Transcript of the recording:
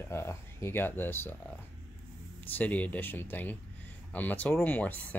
You got this City Edition thing. It's a little more thin.